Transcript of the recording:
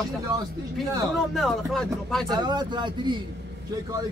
لاستیک نه. دونم نه، حالا خبر دونم. 5 سال. الان تراکتوری چه کاری.